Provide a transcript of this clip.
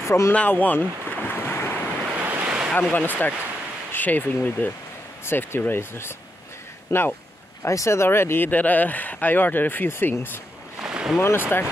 From now on, I'm gonna start shaving with the safety razors. Now, I said already that I ordered a few things. I'm gonna start.